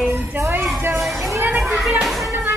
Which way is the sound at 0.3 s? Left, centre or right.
Right.